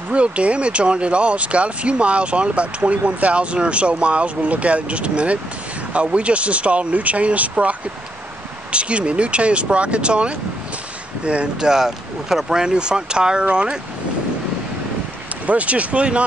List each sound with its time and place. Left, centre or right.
0.1 s speech: right
8.7 s speech: right
11.7 s speech: centre; by 13.7 s right
15.4 s speech: right